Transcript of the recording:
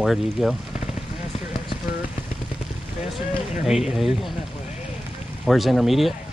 Where do you go? Master, expert, master, intermediate. AA. Where's intermediate?